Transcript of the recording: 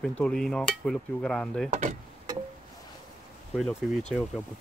Pentolino, quello più grande, quello che vi dicevo che ho bruciato.